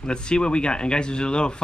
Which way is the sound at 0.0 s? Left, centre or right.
Left.